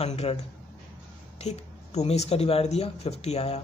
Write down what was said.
100, ठीक, 2 में इसका डिवाइड दिया 50 आया।